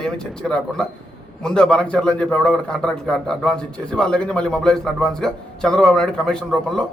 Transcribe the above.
ఏమి చర్చకు రాకుండా ముందే బనకచర్ల అని చెప్పి ఎవడో ఒకటి కాంట్రాక్ట్ అడ్వాన్స్ ఇచ్చేసి వాళ్ళ దగ్గర నుంచి మళ్ళీ మొబిలైజేషన్ అడ్వాన్స్గా చంద్రబాబు నాయుడు కమిషన్ రూపంలో.